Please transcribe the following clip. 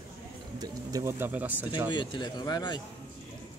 Devo davvero assaggiarlo. Ti tengo io il telefono, vai, vai.